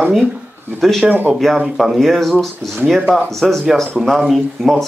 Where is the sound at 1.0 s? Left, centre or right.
Right.